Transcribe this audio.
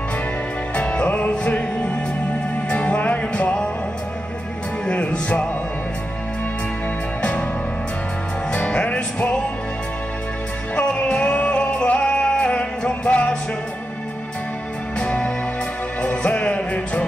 The thief hanging by his side. And he spoke of love and compassion. Then he took